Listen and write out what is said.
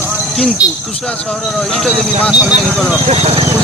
କିନ୍ତୁ ତୁଷରା ସହରର ଇଷ୍ଟଦେବୀ ମା ସମଲେଇଙ୍କର।